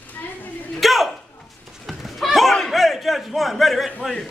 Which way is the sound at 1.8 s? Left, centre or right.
Centre.